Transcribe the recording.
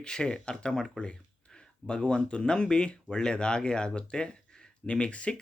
ಅರ್ಥ ಮಾಡ್ಕೊಳ್ಳಿ. ಭಗವಂತ ನಂಬಿ ಒಳ್ಳೆಯದಾಗೇ ಆಗುತ್ತೆ. ನಿಮಗೆ ಸಿಕ್ಕ.